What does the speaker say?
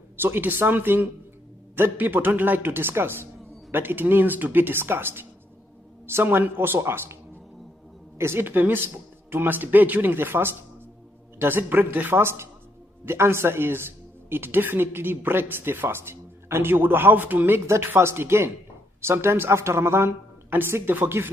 So it is something that people don't like to discuss, but it needs to be discussed. Someone also asked, is it permissible to masturbate during the fast? Does it break the fast? The answer is, it definitely breaks the fast, and you would have to make that fast again, sometimes after Ramadan, and seek the forgiveness.